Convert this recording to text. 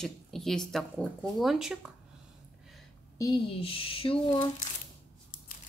Есть такой кулончик. И еще.